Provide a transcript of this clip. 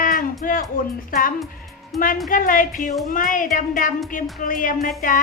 างเพื่ออุ่นซ้ำมันก็เลยผิวไหม้ดำๆเกรียมๆนะจ๊ะ